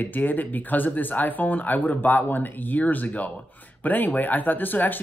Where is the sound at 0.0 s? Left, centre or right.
Left.